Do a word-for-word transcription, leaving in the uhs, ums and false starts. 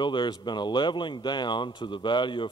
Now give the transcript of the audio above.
There's been a leveling down to the value of